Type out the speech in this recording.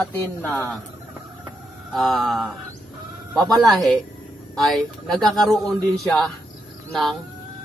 Natin na papalahi ay nagkakaroon din siya ng